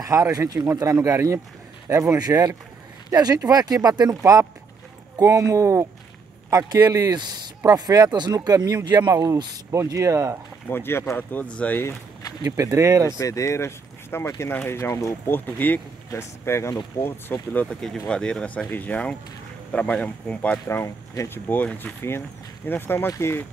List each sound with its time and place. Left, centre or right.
0.0 s speech: right
3.1 s speech: right
4.2 s speech: right
8.8 s speech: right
9.1 s speech: right
10.7 s speech: left
12.4 s speech: right
13.2 s speech: left
16.1 s speech: left
17.3 s speech: centre
17.6 s speech: centre
20.6 s speech: left
21.3 s speech: left